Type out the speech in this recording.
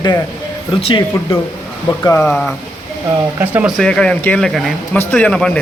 ರುಚಿ ಫುಡ್ಡು ಬೊಕ್ಕ ಕಸ್ಟಮರ್ಸ್ ಏಕಡೆ ಕೇನ್ಲೆಕನೆ ಮಸ್ತ್ ಜನ ಪಂಡೆ.